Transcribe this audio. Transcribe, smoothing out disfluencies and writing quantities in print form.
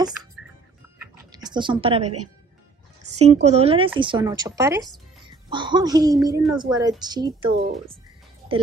Estos son para bebé. $5 y son 8 pares. ¡Ay, miren los guarachitos! De